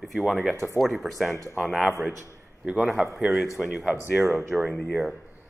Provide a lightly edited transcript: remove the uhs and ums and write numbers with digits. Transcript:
If you want to get to 40% on average, you're going to have periods when you have zero during the year.